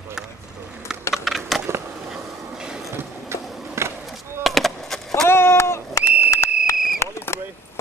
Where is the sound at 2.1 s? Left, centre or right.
Centre.